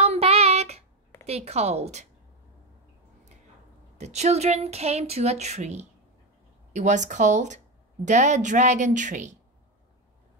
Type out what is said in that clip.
Come back, they called. The children came to a tree. It was called the Dragon Tree.